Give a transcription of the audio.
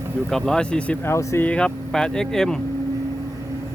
อยู่กับ 140 LC ครับ 8XM.